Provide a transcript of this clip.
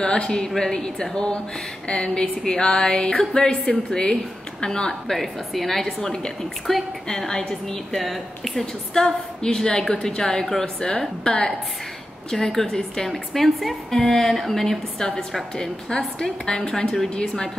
Well, she rarely eats at home, and basically I cook very simply. I'm not very fussy and I just want to get things quick and I just need the essential stuff. Usually I go to Jaya Grocer, but Jaya Grocer is damn expensive and many of the stuff is wrapped in plastic. I'm trying to reduce my